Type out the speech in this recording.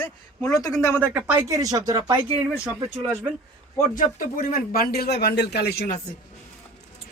মূলত কিন্তু আমাদের একটা পাইকারি শপ, যারা পাইকারি নেবেন শপে চলে আসবেন, পর্যাপ্ত পরিমাণ bundle by bundle collection আছে।